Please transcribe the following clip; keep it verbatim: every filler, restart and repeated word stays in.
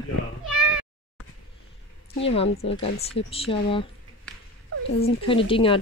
Hier haben sie ganz hübsche, aber da sind keine Dinger.